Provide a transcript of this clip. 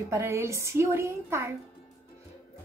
Para ele se orientar.